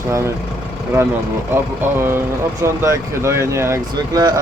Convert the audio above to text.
Mamy rano był obrządek, dojenie jak zwykle.